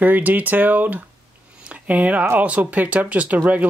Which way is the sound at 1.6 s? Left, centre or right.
Right.